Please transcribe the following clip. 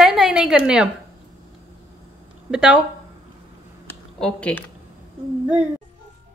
नहीं नहीं करने अब, बताओ। ओके।